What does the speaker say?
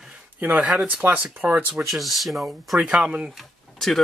You know, it had its plastic parts, which is, you know, pretty common to